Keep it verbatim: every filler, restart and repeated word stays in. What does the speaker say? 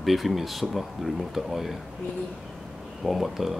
Bathe him in soap lah, to remove the oil. Really? Warm water.